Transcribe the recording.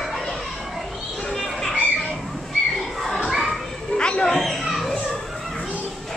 Halo.